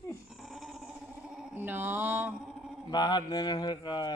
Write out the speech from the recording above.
No. Vas a tener que.